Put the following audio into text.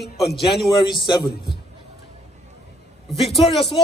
On January 7th. Victoria Small.